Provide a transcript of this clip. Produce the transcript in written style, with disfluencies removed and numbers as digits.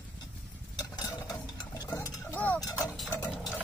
Go.